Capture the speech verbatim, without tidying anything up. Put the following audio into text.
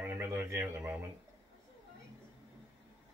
I'm in the middle of a game at the moment.